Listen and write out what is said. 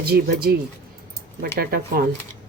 भजी भजी बटाटा कॉर्न.